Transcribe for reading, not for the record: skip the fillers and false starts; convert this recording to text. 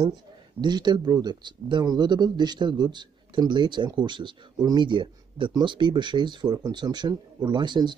Digital products, downloadable digital goods, templates and courses, or media that must be purchased for consumption or licensed.